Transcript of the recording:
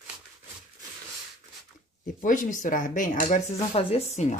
Depois de misturar bem, agora vocês vão fazer assim, ó.